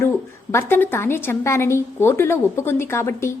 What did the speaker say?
భర్తను తానే చంపానని కోర్టులో ఒప్పుకుంది కాబట్టి.